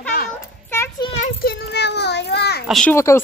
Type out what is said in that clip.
Caiu certinho aqui no meu olho, olha. A chuva caiu.